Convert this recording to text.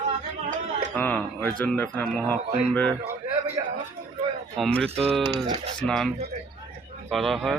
হ্যাঁ, ওই জন্য এখানে মহাকুম্ভে অমৃত স্নান করা হয়।